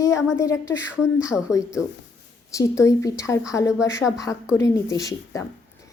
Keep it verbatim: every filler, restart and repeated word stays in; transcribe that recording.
আমাদের একটা সন্ধ্যা হইতো, চিতই পিঠার ভালোবাসা ভাগ করে নিতে শিখতাম।